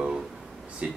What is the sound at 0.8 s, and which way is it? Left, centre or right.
Speech, right.